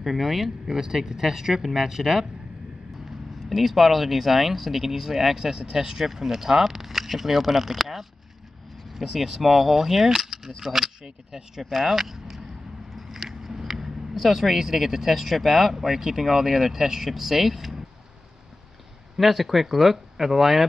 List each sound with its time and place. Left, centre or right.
0.0 s speech: centre
0.7 s speech: centre
1.6 s speech: centre
1.9 s speech: centre
3.4 s speech: centre
12.9 s biting: centre
14.1 s speech: centre
15.7 s speech: centre
19.1 s speech: centre